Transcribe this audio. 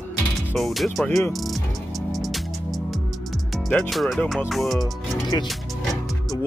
So this right here, that tray right there must well catch the water.